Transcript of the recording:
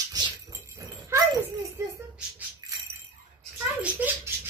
Hangisini istiyorsun? Hangisi?